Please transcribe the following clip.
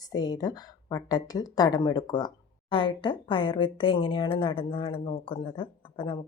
ചെയ്ത് വട്ടത്തിൽ തടമെടുക്കുക. ആയിട്ട് പയർ വിത്ത് എങ്ങനെയാണ് നടുന്നതാണ് നോക്കുന്നത്. അപ്പോൾ നമുക്ക്.